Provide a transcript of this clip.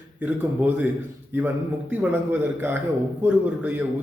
இருக்கும்போது இவன் முக்தி வழங்குவதற்காக ஒவ்வொருவருடைய